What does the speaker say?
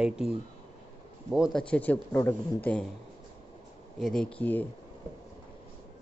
बहुत अच्छे-अच्छे प्रोडक्ट बनते हैं। ये देखिए।